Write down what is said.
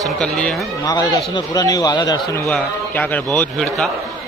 दर्शन कर लिए हैं। माँ का दर्शन तो पूरा नहीं हुआ, आधा दर्शन हुआ है, क्या करें, बहुत भीड़ था।